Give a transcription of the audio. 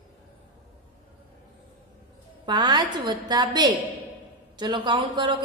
5 વત્તા 2. ચલો કાઉન્ટ કરો.